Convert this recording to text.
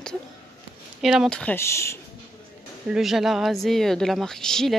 Et la menthe fraîche. Le gel à raser de la marque Gillette.